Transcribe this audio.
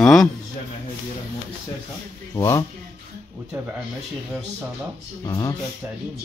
الجامعة هذه راه مؤسسة وتابعه ماشي غير الصلاة، التعليم.